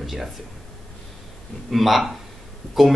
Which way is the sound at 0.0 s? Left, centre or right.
Centre.